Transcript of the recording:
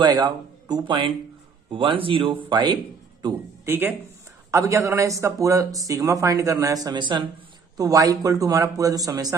आएगा 2.1052। ठीक है, अब क्या करना है, इसका पूरा सिग्मा फाइंड करना है, समेशन। तो y equal to हमारा पूरा जो समेशन।